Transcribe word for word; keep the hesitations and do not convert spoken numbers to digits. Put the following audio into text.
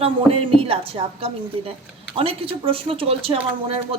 মনের মিল আছে আপকামিং দিনে। অনেক কিছু প্রশ্ন চলছে আমার মনের মধ্যে।